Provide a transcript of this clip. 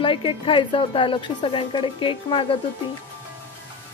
Cake खायचा होता. लक्ष सगळ्यांकडे केक मागत होती.